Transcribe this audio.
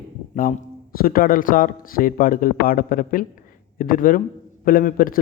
நாம் சுற்றாடல் சார் செயற்பாடுகள் பாடப்பரப்பில் எதிர்வரும் புலமைப்பரிசில்.